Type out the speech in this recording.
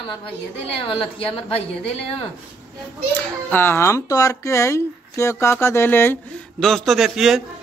हमार भैया देले हम नथिया, हमार भैया देले हम। हम तो आर के है के का का देले है। दोस्तों देखिए।